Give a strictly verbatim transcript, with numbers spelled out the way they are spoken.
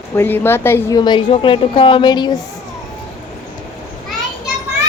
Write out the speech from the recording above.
ઓલી માતાજી મારી ચોકલેટો ખાવા માંડ્યું.